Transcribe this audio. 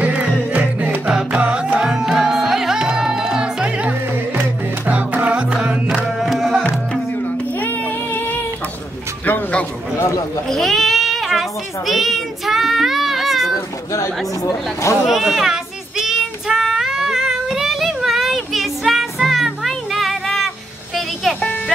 एक नेता प्रचण्ड, एक नेता प्रचण्ड। हे आशिष दिन्छ, हे आशिष दिन्छ, उरेलीमै विश्वास भइन र। फेरि के?